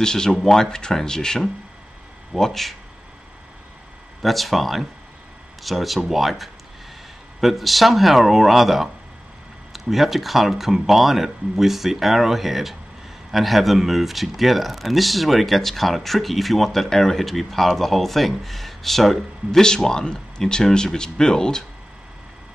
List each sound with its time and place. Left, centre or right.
0.0 s speech: centre
2.3 s speech: centre
4.2 s speech: centre